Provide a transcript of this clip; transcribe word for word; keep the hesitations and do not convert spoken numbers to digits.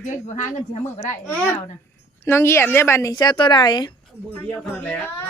เดี๋ยวหาเงินสิหามือก็ได้เรานะ น้องเยี่ยมได้บัดนี้เจ้าตัวใด มือเดียวเท่านั้นแหละ.